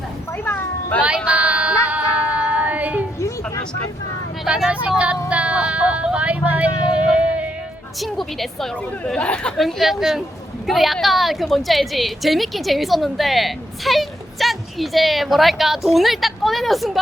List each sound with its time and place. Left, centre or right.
0.4 s a sound: left
1.0 s music: centre
3.2 s a sound: left
4.4 s speech: centre
5.3 s vehicle: centre
8.0 s a woman's voice: centre
9.1 s speech: centre
9.6 s a woman's voice: centre